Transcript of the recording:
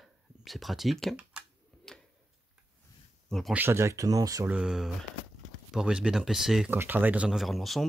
C'est pratique. Donc, je branche ça directement sur le port USB d'un PC quand je travaille dans un environnement sombre.